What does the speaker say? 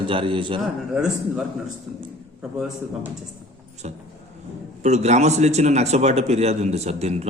జారీ చేశారు? నడుస్తుంది, వర్క్ నడుస్తుంది, ప్రపోజల్స్ పంపించేస్తాం. సార్, ఇప్పుడు గ్రామస్తులు ఇచ్చిన నక్సబాట ఫిర్యాదు ఉంది సార్ దీంట్లో.